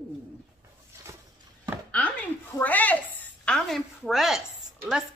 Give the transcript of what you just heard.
I'm impressed. I'm impressed. Let's